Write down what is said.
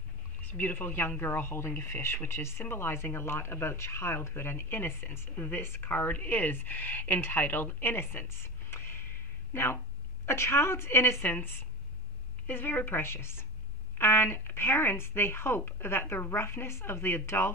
This beautiful young girl holding a fish, which is symbolizing a lot about childhood and innocence. This card is entitled Innocence. Now, a child's innocence is very precious. And parents, they hope that the roughness of the adult